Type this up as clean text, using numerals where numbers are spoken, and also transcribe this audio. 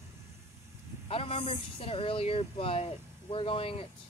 I don't remember if she said it earlier, but we're going